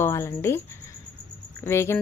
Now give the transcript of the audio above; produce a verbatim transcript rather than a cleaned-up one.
వేగిన.